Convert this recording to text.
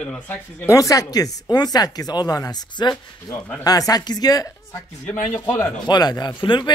Beraman 8 ga. 18, 18 Alloh nasib qilsa. Yo'q, mana. Ha, 8 ga. 8 ga menga qoladi. Qoladi. Ha, pulini.